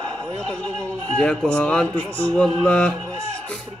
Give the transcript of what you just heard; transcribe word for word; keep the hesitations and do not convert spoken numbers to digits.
Но я так думал, Дьэ, куһаҕан тустуу буолла. Что.